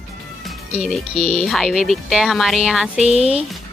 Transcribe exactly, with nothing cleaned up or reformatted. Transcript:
ये देखिए हाईवे दिखता है हमारे यहाँ से।